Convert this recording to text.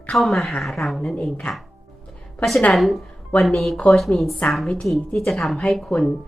เข้ามาหาเรานั่นเองค่ะ เพราะฉะนั้นวันนี้โค้ชมี 3 วิธีที่จะทำให้คุณ